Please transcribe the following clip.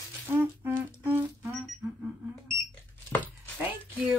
Thank you.